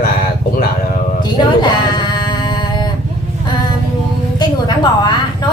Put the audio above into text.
Là cũng là chị nói là cái người bán bò á nói.